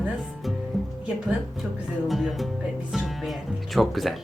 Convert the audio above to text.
Yapın, çok güzel oluyor ve biz çok beğendik. Çok güzel.